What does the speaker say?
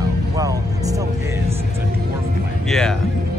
Well, it still is. It's a dwarf planet. Yeah.